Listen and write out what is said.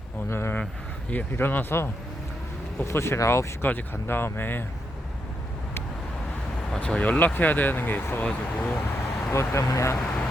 오늘 일어나서 독서실 9시까지 간 다음에 제가 연락해야 되는 게 있어가지고 그것 때문에.